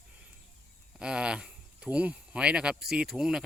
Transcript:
ถุงหอยนะครับสี่ถุงนะครับ